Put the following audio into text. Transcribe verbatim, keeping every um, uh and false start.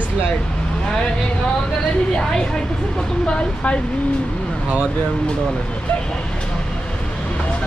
হাওয়া দিয়ে আমি মোটা বানাইছি।